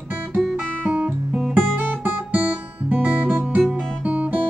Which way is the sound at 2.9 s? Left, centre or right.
Right.